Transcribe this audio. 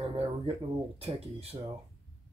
They were getting a little ticky, so.